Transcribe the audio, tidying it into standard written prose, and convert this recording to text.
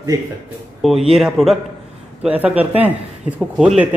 देख सकते हो। तो ये रहा प्रोडक्ट। तो ऐसा करते हैं, इसको खोल लेते हैं।